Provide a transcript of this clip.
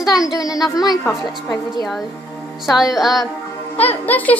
Today I'm doing another Minecraft Let's Play video. So, let's just